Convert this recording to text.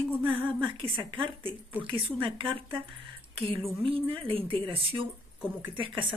Tengo nada más que sacarte, porque es una carta que ilumina la integración, como que te has casado.